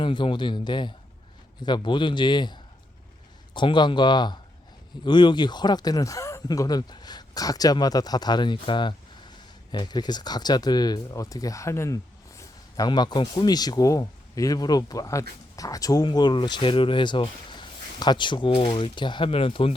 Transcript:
경우도 있는데, 그러니까 뭐든지 건강과 의욕이 허락되는 거는 각자마다 다 다르니까, 예, 그렇게 해서 각자들 어떻게 하는 양만큼 꾸미시고 일부러 다 좋은 걸로 재료로 해서 갖추고 이렇게 하면은 돈도.